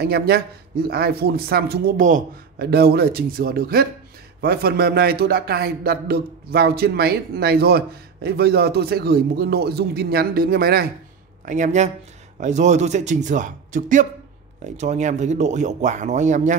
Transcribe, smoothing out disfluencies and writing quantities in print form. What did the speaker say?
Anh em nhé, như iPhone, Samsung, Oppo đều có thể chỉnh sửa được hết. Và phần mềm này tôi đã cài đặt được vào trên máy này rồi. Đấy, bây giờ tôi sẽ gửi một cái nội dung tin nhắn đến cái máy này anh em nhé. Đấy, rồi tôi sẽ chỉnh sửa trực tiếp. Đấy, cho anh em thấy cái độ hiệu quả nó anh em nhé.